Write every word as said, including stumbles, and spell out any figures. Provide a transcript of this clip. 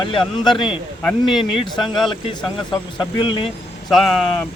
మళ్ళీ అందరినీ, అన్ని నీటి సంఘాలకి సంఘ సభ- సభ్యుల్ని సా-